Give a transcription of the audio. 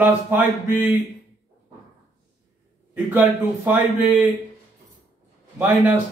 Plus 5b equal to 5a minus.